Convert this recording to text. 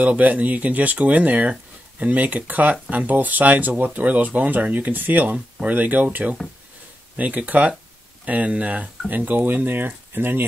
Little bit, and you can just go in there and make a cut on both sides of where those bones are, and you can feel them where they go to. Make a cut and go in there, and then you